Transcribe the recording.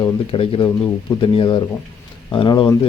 வந்து கிடைக்கிறது வந்து உப்பு தண்ணியாக தான் இருக்கும். அதனால் வந்து.